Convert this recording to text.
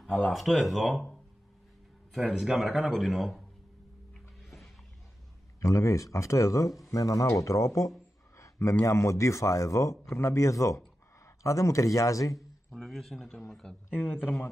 Αλλά αυτό εδώ, φαίνεται στην κάμερα, κάνα κοντινό. Βλέπεις, αυτό εδώ με έναν άλλο τρόπο, με μια μοντίφα εδώ, πρέπει να μπει εδώ. Αλλά δεν μου ταιριάζει. Ο Λεβιός είναι τέρμα κάτω. Είναι τέρμα.